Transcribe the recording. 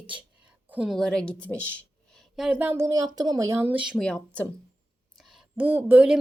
Konulara gitmiş. Yani ben bunu yaptım ama yanlış mı yaptım? Bu böyle.